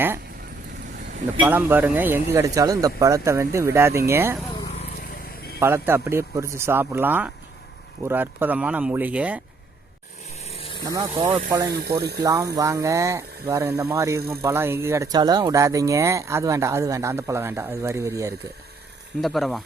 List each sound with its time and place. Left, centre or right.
1.5 s speech: centre
5.5 s speech: centre
10.4 s vehicle: left
10.8 s speech: centre
11.7 s speech: right
12.2 s speech: centre
19.2 s speech: centre